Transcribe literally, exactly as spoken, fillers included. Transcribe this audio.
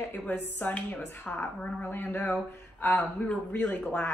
It was sunny, it was hot. We're in Orlando. Um, we were really glad.